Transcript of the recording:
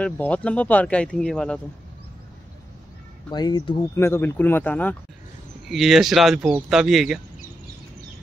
बहुत लंबा पार्क है I think ये वाला तो। भाई धूप में तो बिल्कुल मत आना। ये यशराज भोगता भी है क्या?